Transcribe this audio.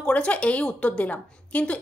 করেছো, এই উত্তর দিলাম। কিন্তু।